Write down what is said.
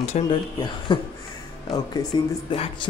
Intended, yeah. Okay, seeing this, they actually.